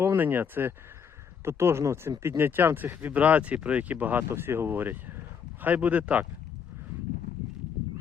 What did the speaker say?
Наповнення це тотожно цим підняттям цих вібрацій, про які багато всі говорять. Хай буде так.